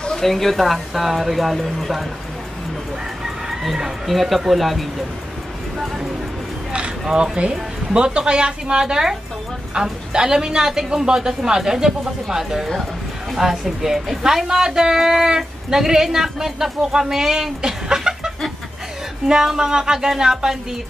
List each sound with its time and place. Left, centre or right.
0.2 s speech: centre
3.6 s speech: centre
7.1 s a woman's voice: right